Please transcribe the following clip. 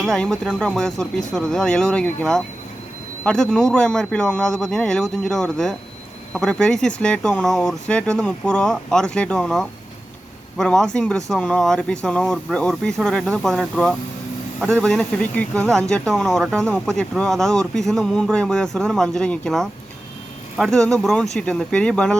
வந்து 52 ரூபா 50 காசு ஒரு பீஸ் வருது. அது 70 ரூபாய்க்கு விற்கலாம். அடுத்தது 100 ரூபா எம்ஆர்பியில் வாங்கினோம். அது பார்த்தீங்கன்னா 75 ரூபா வருது. அப்புறம் பெரிய சைஸ் ஸ்லேட் வாங்கினோம். ஒரு ஸ்லேட் வந்து 30 ரூபா, 6 ஸ்லேட் வாங்கினோம். அப்புறம் வாஷிங் ப்ரெஷ் வாங்கினோம், 6 பீஸ் வாங்கினோம். ஒரு பீஸோட ரேட் வந்து 18 ரூபா. அடுத்தது பார்த்தீங்கன்னா ஃபெவிக்விக் வந்து 5 அட்டை வாங்கினோம். ஒரு அட்டை வந்து 38 ரூபா. அதாவது ஒரு பீஸ் வந்து 3 ரூபா 80 காசு வருது. நம்ம 5 ரூபாய்க்கு விற்கலாம். அடுத்தது வந்து ப்ரௌன் ஷீட், இந்த பெரிய பண்டல்.